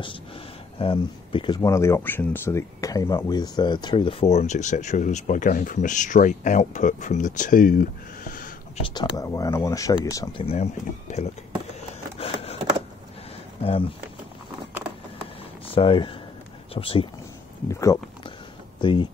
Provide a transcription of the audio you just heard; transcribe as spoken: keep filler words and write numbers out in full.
Um, because one of the options that it came up with uh, through the forums, et cetera, was by going from a straight output from the two. I'll just tuck that away and I want to show you something now, you pillock. Um, so, so obviously you've got the